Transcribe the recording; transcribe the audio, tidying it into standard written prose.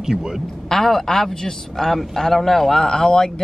You would. I don't know. I like